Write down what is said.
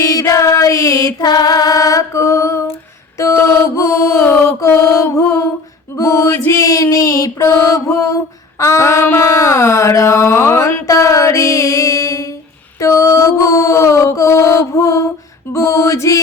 হৃদয়ে থাকো, তবুও কভু বুঝিনি প্রভু আমার অন্তরে, তবুও কভু বুঝি।